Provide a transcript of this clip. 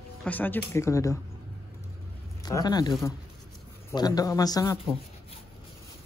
Pas aja pergi kalau ada. Hah? Kan ada kau. Mana? Ada masang apa?